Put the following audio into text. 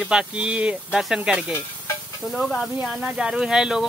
कृपा की दर्शन करके। तो लोग अभी आना जारी है लोगों।